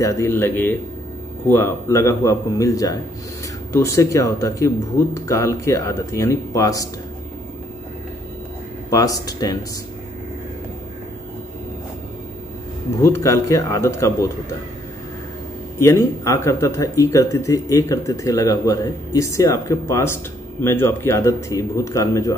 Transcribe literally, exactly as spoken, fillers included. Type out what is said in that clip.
इत्यादि लगे हुआ लगा हुआ आपको मिल जाए तो उससे क्या होता है कि भूतकाल के आदत यानी past past tense, भूतकाल के आदत का बोध होता है। यानी आ करता था, ई करते थे, ए करते थे लगा हुआ रहे, इससे आपके पास्ट में जो आपकी आदत थी, भूतकाल में जो।